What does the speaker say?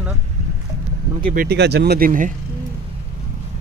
ना, उनकी बेटी का जन्मदिन है।